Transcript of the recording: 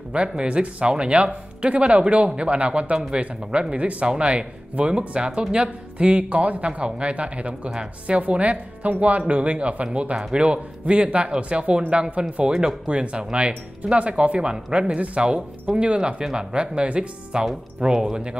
Red Magic 6 này nhé. Trước khi bắt đầu video, nếu bạn nào quan tâm về sản phẩm Red Magic 6 này với mức giá tốt nhất thì có thể tham khảo ngay tại hệ thống cửa hàng CellphoneS thông qua đường link ở phần mô tả video. Vì hiện tại ở Cellphone đang phân phối độc quyền sản phẩm này, chúng ta sẽ có phiên bản Red Magic 6 cũng như là phiên bản Red Magic 6 Pro luôn nha các.